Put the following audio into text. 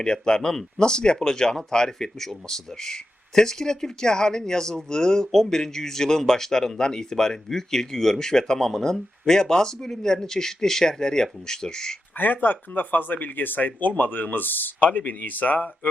Ameliyatlarının nasıl yapılacağını tarif etmiş olmasıdır. Tezkiretül Kehhal'in yazıldığı 11. yüzyılın başlarından itibaren büyük ilgi görmüş ve tamamının veya bazı bölümlerinin çeşitli şerhleri yapılmıştır. Hayat hakkında fazla bilgiye sahip olmadığımız Ali bin İsa,